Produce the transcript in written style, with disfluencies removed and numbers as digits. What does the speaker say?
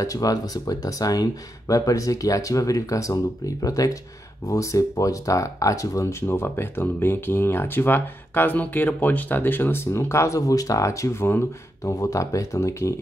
Ativado, você pode estar saindo, vai aparecer aqui, ativa a verificação do Play Protect. Você pode estar ativando de novo, apertando bem aqui em ativar. Caso não queira, pode estar deixando assim. No caso, eu vou estar ativando, então vou estar apertando aqui.